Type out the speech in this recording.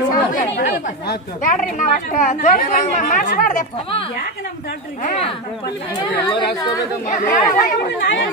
ಬ್ಯಾಡ್ರಿ, ನಾವ್ ಅಷ್ಟ ದೊಡ್ಡ ಮಾಡಿಸ್ಬಾರ್ದಪ್ಪ. ಎಲ್ಲರೂ ಹಾಕ್ಸ್ಕೋಬೇಕಮ್ಮ.